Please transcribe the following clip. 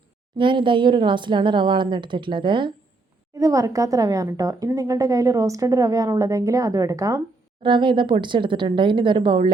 ഞാനിതാ ഈ ഒരു ഗ്ലാസ്സിലാണ് റവ അളന്നെടുത്തിട്ടുള്ളത്. ഇത് വറുക്കാത്ത റവയാണ് കേട്ടോ. ഇനി നിങ്ങളുടെ കയ്യിൽ റോസ്റ്റഡ് റവയാണുള്ളതെങ്കിൽ അതും എടുക്കാം. റവ ഇതാ പൊടിച്ചെടുത്തിട്ടുണ്ട്. ഇനി ഇതൊരു ബൗളിലേക്ക്.